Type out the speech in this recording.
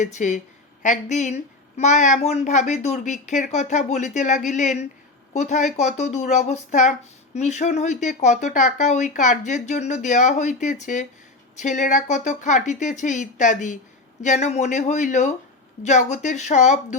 একদিন মা এমনভাবে দুর্ভিক্ষের কথা বলিতে লাগিলেন, কোথায় কত দুরবস্থা, মিশন হইতে কত টাকা ওই কার্যের জন্য দেওয়া হইতেছে, ছেলেরা কত খাটিতেছে ইত্যাদি, যেন মনে হইল জগতের সব।